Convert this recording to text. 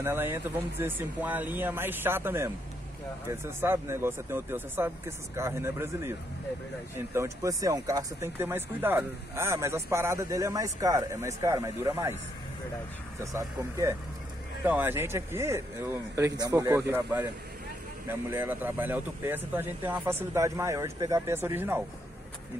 Ela entra, vamos dizer assim, com uma linha mais chata mesmo. Porque você sabe, né? Igual você tem o teu, você sabe que esses carros aí não é brasileiro. É verdade. Então, tipo assim, é um carro que você tem que ter mais cuidado. Ah, mas as paradas dele é mais cara. É mais cara, mas dura mais. Verdade. Você sabe como que é. Então, a gente aqui, Peraí que desfocou aqui. Minha mulher, ela trabalha em autopeça, então a gente tem uma facilidade maior de pegar a peça original.